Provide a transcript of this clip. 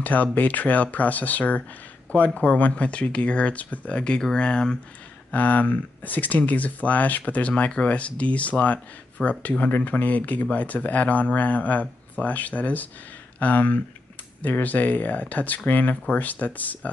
Intel Bay Trail processor, quad-core 1.3 gigahertz with a gig of RAM, 16 gigs of flash, but there's a micro SD slot for up to 128 gigabytes of add-on RAM, flash, that is. There's a touchscreen, of course, that's